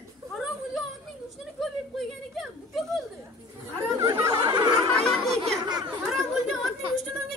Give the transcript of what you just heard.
Harom bo'lgan otning go'shtini ko'p yeb qo'ygan ekan, buka bo'ldi. Harom bo'lgan otning go'shti qayerda ekan? Harom bo'lgan otning go'shtini unga.